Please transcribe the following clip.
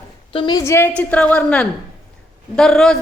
तुम्ही जे चित्रवर्णन दररोज.